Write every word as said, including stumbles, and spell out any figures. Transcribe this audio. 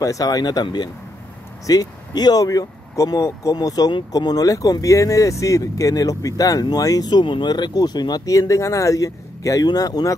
Para esa vaina también, ¿sí? Y obvio, como, como, son, como no les conviene decir que en el hospital no hay insumos, no hay recursos y no atienden a nadie, que hay una, una